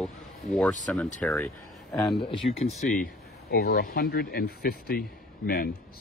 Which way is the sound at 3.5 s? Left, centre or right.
Left.